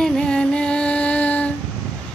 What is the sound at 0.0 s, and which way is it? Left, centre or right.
Music, centre.